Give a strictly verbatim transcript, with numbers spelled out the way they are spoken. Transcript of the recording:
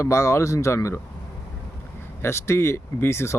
బాగా ఆలోచించాలి మీరు. ST BC.